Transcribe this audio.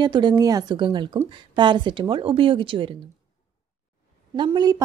തുടങ്ങിയ അസുഖങ്ങൾക്കും പാരസെറ്റമോൾ ഉപയോഗിച്ചു വരുന്നു. നമ്മളിൽ